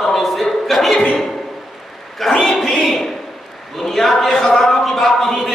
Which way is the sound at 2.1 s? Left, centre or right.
Centre.